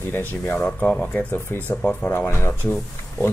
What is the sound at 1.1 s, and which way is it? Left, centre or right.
Speech, left.